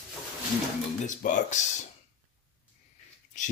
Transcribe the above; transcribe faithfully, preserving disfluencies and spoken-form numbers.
Let me move this box.